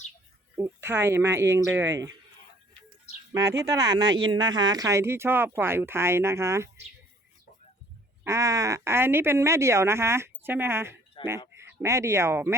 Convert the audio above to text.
อุทัยมาเองเลย มาที่ตลาดนาอินนะคะ ใครที่ชอบควายอุทัยนะคะ อันนี้เป็นแม่เดี่ยวนะคะ ใช่ไหมคะ แม่เดี่ยวแม่